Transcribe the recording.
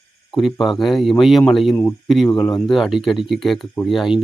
குறிப்பாக இமயமலையின் உட்பிரிவுகள் வந்து அடிக்கடிக்கு கேட்கக்கூடிய 5.